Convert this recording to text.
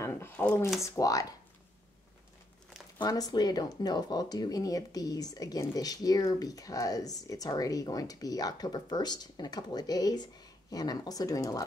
And Halloween Squad. Honestly, I don't know if I'll do any of these again this year because it's already going to be October 1st in a couple of days, and I'm also doing a lot